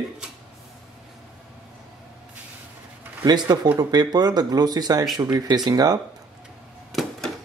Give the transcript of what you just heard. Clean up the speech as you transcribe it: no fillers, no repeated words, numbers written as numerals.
Place the photo paper, the glossy side should be facing up.